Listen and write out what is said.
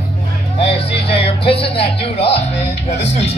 Hey, CJ, you're pissing that dude off, man. Yeah, this dude's.